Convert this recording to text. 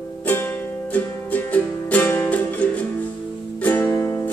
(no speech)